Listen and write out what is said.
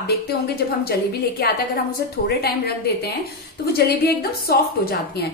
देखते होंगे जब हम जलेबी लेके आते हैं, अगर हम उसे थोड़े टाइम रख देते हैं तो वो जलेबी एकदम सॉफ्ट हो जाती हैं।